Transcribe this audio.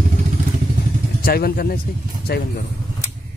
चाय बंद करना है इसकी, चाय बंद करो।